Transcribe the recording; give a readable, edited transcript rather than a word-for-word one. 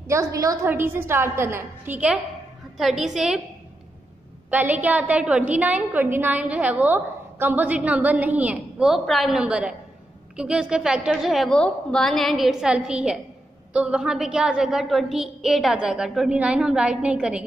Just below 30 से start करना है, ठीक है। 30 से पहले क्या आता है? 29। 29 जो है वो कंपोजिट नंबर नहीं है, वो प्राइम नंबर है, क्योंकि उसके फैक्टर जो है वो 1 and it self ही है। तो वहाँ पे क्या आ जाएगा? 28 आ जाएगा। 29 हम राइट नहीं करेंगे।